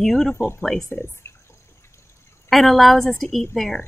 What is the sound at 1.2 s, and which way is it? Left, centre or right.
Drip, left.